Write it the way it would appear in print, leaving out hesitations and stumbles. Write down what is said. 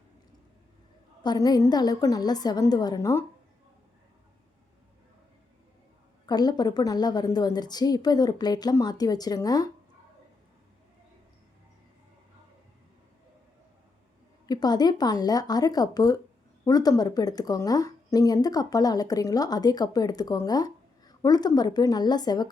பாருங்கள், இந்த அளவுக்கு நல்லா செவந்து வரணும். கடலைப்பருப்பு நல்லா வறுந்து வந்துருச்சு. இப்போ இது ஒரு பிளேட்டில் மாற்றி வச்சுருங்க. இப்போ அதே பேனில் அரை கப்பு உளுத்தம்பருப்பு எடுத்துக்கோங்க. நீங்கள் எந்த கப்பால் அளக்குறீங்களோ அதே கப்பு எடுத்துக்கோங்க. உளுத்தம்பருப்பு நல்லா செவக்க.